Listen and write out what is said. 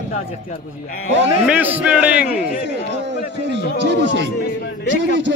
Miss fielding.